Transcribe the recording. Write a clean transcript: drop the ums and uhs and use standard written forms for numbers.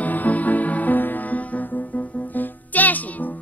Dashing.